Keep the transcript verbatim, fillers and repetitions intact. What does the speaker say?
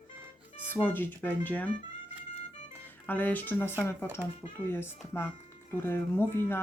Słodzić będzie. Ale jeszcze na samym początku tu jest mak, który mówi nam.